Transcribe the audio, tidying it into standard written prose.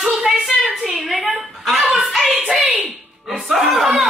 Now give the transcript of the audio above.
2K17, nigga. That was 18. I'm sorry. Come on.